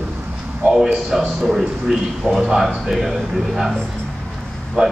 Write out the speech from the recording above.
Always tell story 3, 4 times bigger than really happened. Like.